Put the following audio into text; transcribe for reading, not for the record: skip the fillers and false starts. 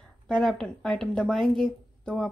Bell item दबाएंगे तो आप।